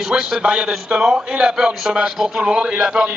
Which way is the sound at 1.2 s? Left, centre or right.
Centre.